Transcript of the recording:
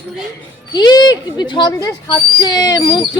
কি সন্দেশ খাচ্ছে, মুখ।